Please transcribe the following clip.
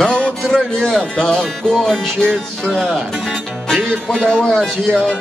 Завтра лето кончится, и подавать я.